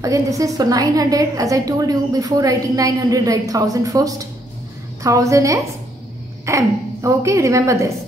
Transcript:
Again, this is for 900. As I told you before writing 900, write 1000 first. 1000 is M. Okay, remember this.